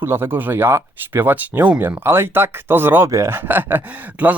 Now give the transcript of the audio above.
Dlatego że ja śpiewać nie umiem, ale i tak to zrobię. Dla